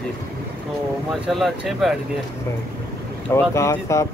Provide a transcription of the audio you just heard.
तो माशाल्लाह अच्छे बैठ गए। और वकास साहब।